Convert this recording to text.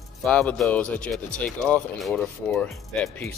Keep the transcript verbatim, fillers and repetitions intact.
Five of those that you have to take off in order for that piece.